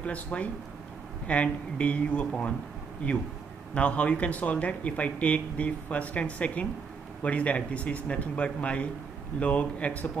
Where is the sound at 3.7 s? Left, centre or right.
Left.